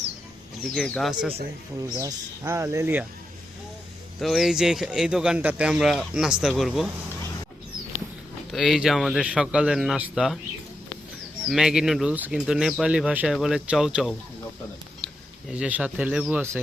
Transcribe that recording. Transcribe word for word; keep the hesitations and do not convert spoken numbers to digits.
এদিকে গাছ আছে, ফুল গাছ, হ্যাঁ লেলিয়া। তো এই যে এই দোকানটাতে আমরা নাস্তা করব। তো এই যে আমাদের সকালের নাস্তা, ম্যাগি নুডলস, কিন্তু নেপালি ভাষায় বলে চাউ চাউ। এই যে সাথে লেবু আছে।